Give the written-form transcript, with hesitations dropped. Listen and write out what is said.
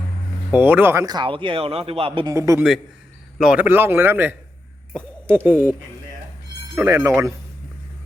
โหดูว่าคันขาวเมื่อกี้เอาเนาะที่ว่าบึมบึมบึมนี่ หล่อถ้าเป็นร่องเลยนะเนี่ย โอ้โห แน่นอน